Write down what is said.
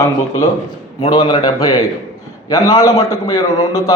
బుక్లో 375. ఎన్నాళ్ల మట్టుకు మీరు రెండు.